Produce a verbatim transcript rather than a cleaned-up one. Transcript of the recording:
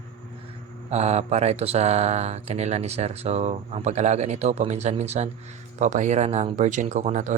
Uh, para ito sa kanila ni sir. So ang pag-alaga nito, paminsan-minsan papahira ng virgin coconut oil.